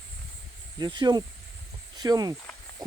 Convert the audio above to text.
이제 수염.